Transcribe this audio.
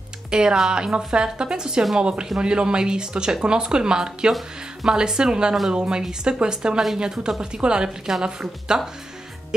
Era in offerta, penso sia nuovo perché non gliel'ho mai visto, cioè conosco il marchio, ma l'Esselunga non l'avevo mai visto, e questa è una linea tutta particolare perché ha la frutta.